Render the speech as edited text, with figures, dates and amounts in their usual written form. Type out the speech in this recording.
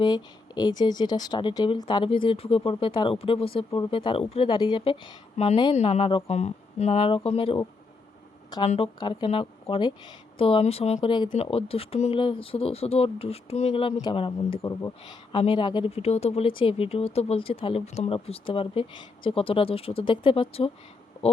এই যে যেটা স্টাডি টেবিল তার ভিতরে ঢুকে পড়বে, তার উপরে বসে পড়বে, তার উপরে দাঁড়িয়ে যাবে, মানে নানা রকমের ও কাণ্ড কারখানা করে। তো আমি সময় করে একদিন ওর দুষ্টুমিগুলো, শুধু শুধু ওর দুষ্টুমিগুলো আমি ক্যামেরাবন্দি করব। আমি এর আগের ভিডিওতে বলেছি, এই ভিডিওতে বলছি, তাহলে তোমরা বুঝতে পারবে যে কতটা দুষ্টু। তো দেখতে পাচ্ছ ও।